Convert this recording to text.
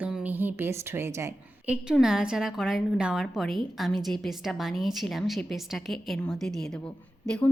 মিহি পেস্ট হয়ে যায়। একটু নাড়াচাড়া করা নেওয়ার পরেই আমি যে পেস্টটা বানিয়েছিলাম সেই পেস্টটাকে এর মধ্যে দিয়ে দেবো। দেখুন।